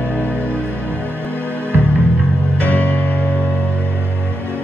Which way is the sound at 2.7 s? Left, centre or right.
Left.